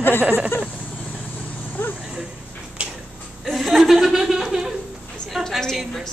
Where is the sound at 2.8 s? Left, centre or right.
Right.